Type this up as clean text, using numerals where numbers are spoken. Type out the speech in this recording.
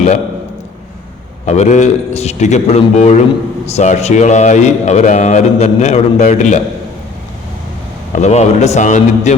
അവർ സൃഷ്ടിക്കപ്പെടുമ്പോഴും സാക്ഷികളായി അവരാരും തന്നെ അവിടെ ഉണ്ടായിട്ടില്ല. അഥവാ അവരുടെ സാന്നിധ്യം.